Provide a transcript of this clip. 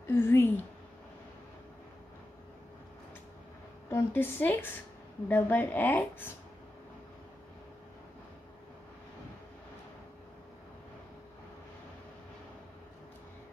V. 26 XX.